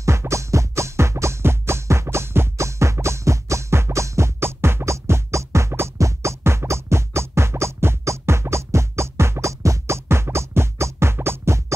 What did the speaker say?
(no speech)